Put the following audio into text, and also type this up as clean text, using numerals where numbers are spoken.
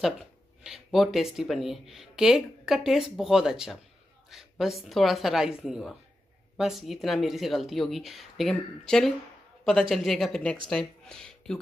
सब बहुत टेस्टी बनी है। केक का टेस्ट बहुत अच्छा, बस थोड़ा सा राइस नहीं हुआ, बस इतना मेरे से गलती होगी, लेकिन चलें पता चल जाएगा फिर नेक्स्ट टाइम। क्योंकि।